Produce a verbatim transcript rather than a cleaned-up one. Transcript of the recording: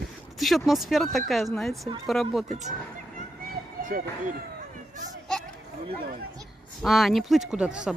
Тут еще атмосфера такая, знаете, поработать. Все, поплыли. Рули давай. А, не плыть куда-то с собой.